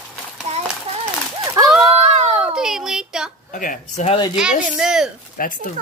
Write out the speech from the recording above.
Oh, delete. Okay, so how they do this? Move. That's the.